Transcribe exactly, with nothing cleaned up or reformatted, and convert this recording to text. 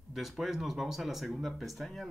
Después nos vamos a la segunda pestaña.